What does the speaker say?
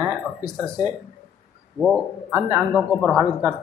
हैं और किस तरह से वो अन्य अंगों को प्रभावित करते।